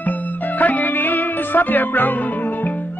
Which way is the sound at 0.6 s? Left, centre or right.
Left.